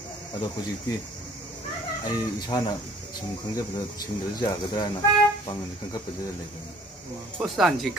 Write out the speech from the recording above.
ꯑꯗꯣ ꯍꯧꯖꯤꯛꯇꯤ ꯑꯩ ꯏꯁꯥꯅ ꯁꯨꯝ ꯈꯪꯖꯕꯗ ꯁꯤꯡꯗ꯭ꯔꯁꯨ ꯌꯥꯒꯗ꯭ꯔꯥꯅ ꯄꯥꯡꯒꯜ ꯀꯟꯈꯠꯄꯁꯤꯗ ꯂꯩꯕꯅꯤ꯫ ꯍꯣꯁꯄꯤꯇꯥꯜꯁꯤ꯫